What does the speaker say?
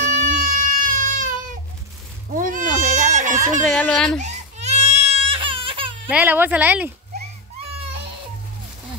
Uno regala. Es un regalo de Ana. Dale la bolsa a la Eli.